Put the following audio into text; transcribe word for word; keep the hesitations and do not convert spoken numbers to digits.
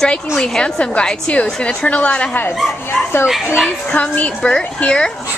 Strikingly handsome guy too. He's gonna turn a lot of heads. So please come meet Bert here.